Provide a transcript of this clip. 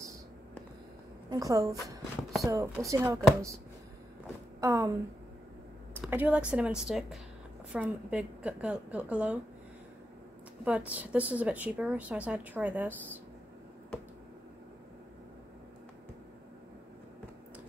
And clove. So we'll see how it goes. I do like cinnamon stick from Big Glow, but this is a bit cheaper, so I decided to try this.